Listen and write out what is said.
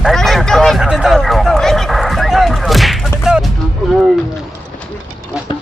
Todo bien, todo bien. Atentado, atentado, atentado, atentado.